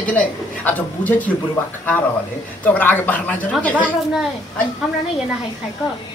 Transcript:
कि नहीं? आ जब बुझै छियै बुढ़वा खा रहल है तऽ ओकरा आगे बढ़ना जरूरी है। बाहर नहि, हमरा नहि ये नहाय खाय कऽ।